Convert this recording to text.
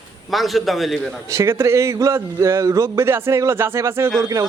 মাংসের দামে নেবে না। সেক্ষেত্রে এইগুলো রোগ বেঁধে আছে না, এগুলো যাচাই বাছাই করে গরু কিনা।